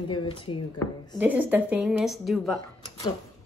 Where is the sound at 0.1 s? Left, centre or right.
Centre.